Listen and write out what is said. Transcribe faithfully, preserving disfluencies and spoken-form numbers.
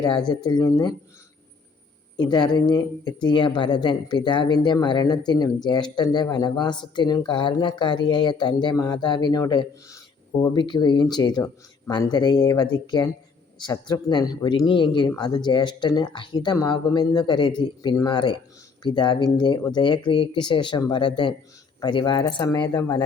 രാജ്യത്തിൽ നിന്ന് ഇതറിഞ്ഞ് എത്തിയ ഭരതൻ പിതാവിന്റെ മരണത്തിനും ജ്യേഷ്ഠന്റെ വനവാസത്തിനും കാരണക്കാരിയായ തന്റെ മാതാവിനോട് കോപിക്കുകയും ചെയ്തു. മന്ഥരയെ വധിക്കാൻ ശത്രുഘ്നൻ ഒരുങ്ങിയെങ്കിലും അത് ജ്യേഷ്ഠന് അഹിതമാകുമെന്നു കരുതി പിന്മാറി. പിതാവിന്റെ ഉദയക്രിയയ്ക്കു ശേഷം ഭരതൻ പരിവാരസമേതം വന.